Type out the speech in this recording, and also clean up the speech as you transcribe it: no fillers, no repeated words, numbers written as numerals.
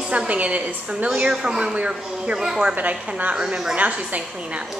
Something in it is familiar from when we were here before, but I cannot remember. Now she's saying clean up.